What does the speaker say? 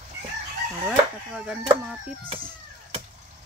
Alright, napakaganda mga pips.